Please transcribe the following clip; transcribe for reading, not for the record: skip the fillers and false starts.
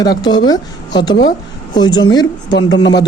রাখতে হবে অথবা ওই জমির বন্টননামা।